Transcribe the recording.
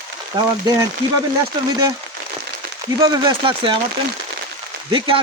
তারপর দেখেন কিভাবে লেজটার মধ্যে কিভাবে বেশ লাগছে আমার দেখে।